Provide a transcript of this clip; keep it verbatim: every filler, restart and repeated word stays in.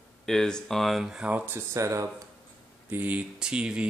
Is on how to set up the T V.